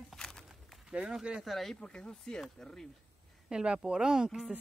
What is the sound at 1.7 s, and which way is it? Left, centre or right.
Speech, centre.